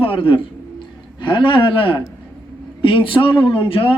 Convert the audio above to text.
Vardır. Hele hele insan olunca.